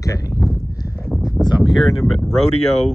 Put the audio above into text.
Okay, so I'm here in the Rodeo.